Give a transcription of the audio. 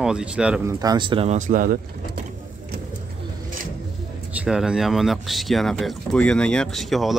Hozir ichlari bilan tanishtiraman sizlarni. Ichlarini ham mana qishga anaqa qilib qo'ygan ekan, qishki holat.